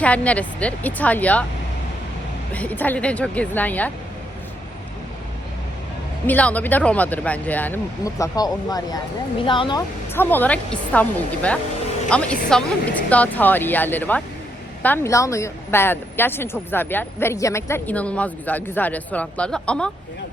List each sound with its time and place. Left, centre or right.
0.0 s speech: centre
2.5 s speech: centre
6.2 s speech: centre
10.2 s speech: centre
12.0 s a woman's voice: centre